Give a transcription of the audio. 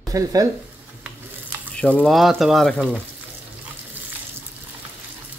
فلفل، ما شاء الله تبارك الله.